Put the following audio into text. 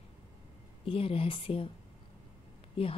यह रहस्य, यह।